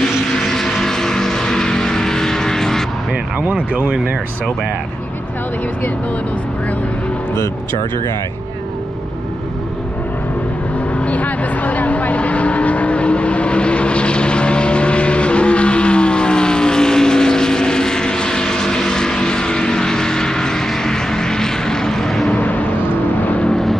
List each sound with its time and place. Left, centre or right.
0.5 s vehicle: centre
3.5 s speech: right
11.0 s vehicle: left; by 22.3 s centre
22.3 s a sound: left
23.2 s vehicle: left
23.5 s vehicle: centre